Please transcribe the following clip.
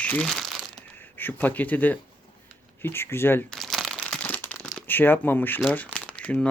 Şu paketi de hiç güzel şey yapmamışlar. Şunun.